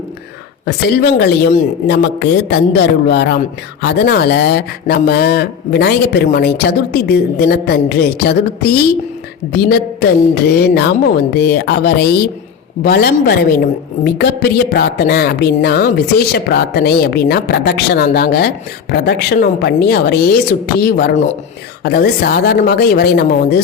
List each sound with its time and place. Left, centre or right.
0.6 s speech: left